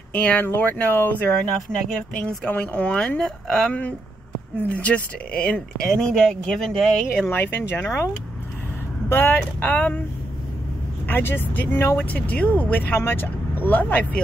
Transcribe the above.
And Lord knows there are enough negative things going on, just in any day, given day in life in general. But I just didn't know what to do with how much love I feel.